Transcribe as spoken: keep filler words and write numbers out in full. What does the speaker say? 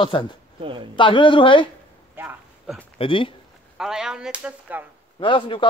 Tak, kdo je druhý? Já. Eddie? Ale já netleskám. No já jsem ti ukázal.